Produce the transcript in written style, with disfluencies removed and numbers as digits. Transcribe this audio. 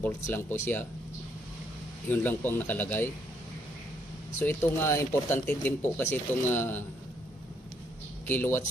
Volts lang po siya. Yun lang po ang nakalagay. So ito nga, importante din po kasi itong kilowatts.